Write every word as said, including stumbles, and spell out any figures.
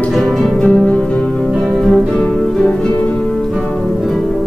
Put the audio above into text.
(no speech)